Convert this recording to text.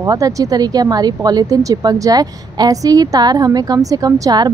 बहुत अच्छी तरीके हमारी पॉलीथीन चिपक जाए। ऐसी ही तार हमें कम से कम 4